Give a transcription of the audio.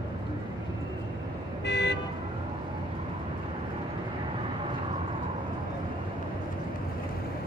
(no speech)